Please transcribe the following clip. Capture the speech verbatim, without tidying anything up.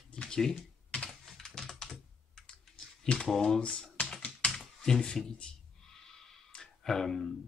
D K equals infinity. Um,